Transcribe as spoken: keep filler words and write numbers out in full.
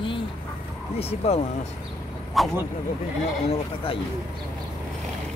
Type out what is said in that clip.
Nem se balança. O negócio tá caindo.